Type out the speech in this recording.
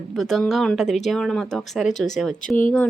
అద్భుతంగా ఉంటది. విజయవాడ మొత్తం ఒకసారి చూసేవచ్చు. ఇగో.